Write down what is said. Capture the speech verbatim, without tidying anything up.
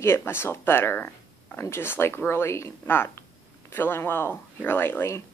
Get myself better. I'm just like really not feeling well here lately.